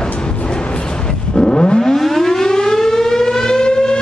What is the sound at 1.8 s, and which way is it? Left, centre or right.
Civil defense siren, centre.